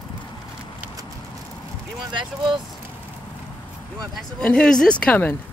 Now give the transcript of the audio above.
You want vegetables? You want vegetables? And who's this coming?